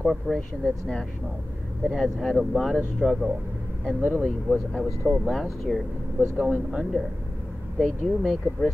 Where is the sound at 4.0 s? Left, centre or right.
Left.